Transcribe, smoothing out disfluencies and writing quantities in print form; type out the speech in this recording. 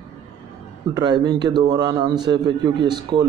Driving के दौरान unsafe है, क्योंकि इसको।